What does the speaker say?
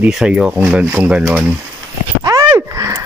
Hindi sa'yo kung ganon. Ay!